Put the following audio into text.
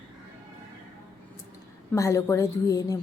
ভালো করে ধুয়ে নেব।